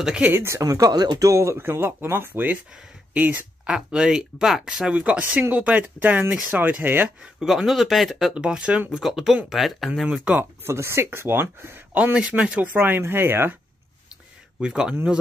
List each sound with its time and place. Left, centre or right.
0.2 s speech: right
0.6 s speech: right
7.3 s speech: centre
8.4 s speech: centre
8.9 s speech: centre
10.0 s speech: centre
10.6 s speech: right
12.1 s speech: centre; by 13.6 s right
14.6 s speech: centre